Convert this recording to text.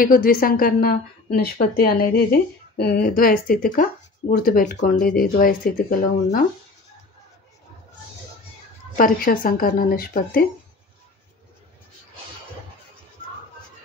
మీకు ద్విసంకరణ నిష్పత్తి అనేది ఇది ద్వయస్థితిక గుర్తుపెట్టుకోండి. ఇది ద్వయస్థితికలో ఉన్న పరీక్షా సంకరణ నిష్పత్తి.